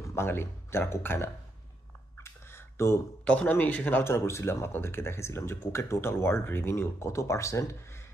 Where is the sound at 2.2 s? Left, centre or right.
Left.